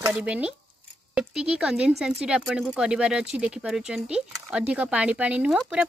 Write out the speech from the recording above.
କରିବେନି। ଏତିକି କନସିଷ୍ଟେନ୍ସିରେ ଆପଣଙ୍କୁ କରିବାର ଅଛି। ଦେଖିପାରୁଛନ୍ତି, ଅଧିକ ପାଣି ପାଣି ନୁହଁ, ପୁରା।